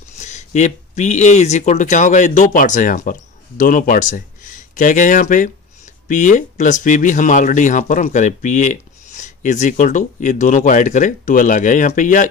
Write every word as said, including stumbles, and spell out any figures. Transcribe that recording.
ये P A is equal to क्या होगा, ये दो पार्ट्स है यहाँ पर, दोनों पार्ट्स है। क्या क्या है यहाँ पे, P A plus P B हम ऑलरेडी यहाँ पर हम करें, P A is equal to ये दोनों को ऐड करें ट्वेल्व आ गया यहाँ पे, या।